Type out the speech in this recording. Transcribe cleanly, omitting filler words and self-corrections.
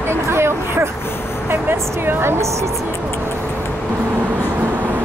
Thank you. I missed you. I missed you too.